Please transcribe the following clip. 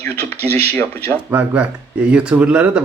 YouTube girişi yapacağım. Bak bak, YouTuber'lara da.